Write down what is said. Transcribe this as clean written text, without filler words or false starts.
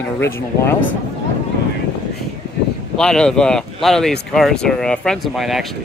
Original miles. A lot of these cars are friends of mine actually.